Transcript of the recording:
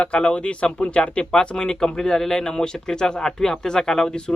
कालावधी संपून 4 ते 5 महिने कंप्लीट झालेला आहे. नमो शेतकरीचा 8व्या हप्त्याचा कालावधी सुरू.